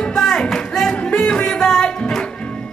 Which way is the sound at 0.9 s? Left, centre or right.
Left.